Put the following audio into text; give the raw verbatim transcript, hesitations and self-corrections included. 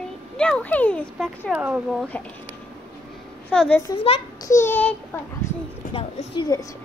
No, hey, it's back to normal. Okay. So this is my kid. Wait, actually, no, let's do this.